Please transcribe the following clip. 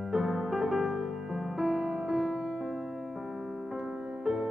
(no speech)